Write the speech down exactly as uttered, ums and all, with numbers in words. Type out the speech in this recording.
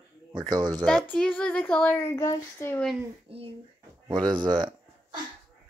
What color is that? That's usually the color it goes to when you... What is that?